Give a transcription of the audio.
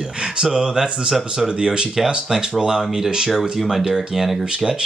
So that's this episode of the OshiCast. Thanks for allowing me to share with you my Derek Yaniger sketch.